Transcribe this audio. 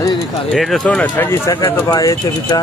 هي ڏسو نه سڄي سنگت ڀاء هتي بيٺا.